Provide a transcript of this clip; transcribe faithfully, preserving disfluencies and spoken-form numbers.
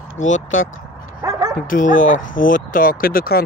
Вот так. Да, вот так. И до конца.